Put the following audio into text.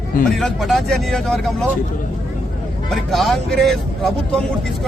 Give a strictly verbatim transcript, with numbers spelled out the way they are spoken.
మరి ఈరోజు పటాన్చెరు నియోజకవర్గంలో మరి కాంగ్రెస్ ప్రభుత్వం కూడా తీసుకు.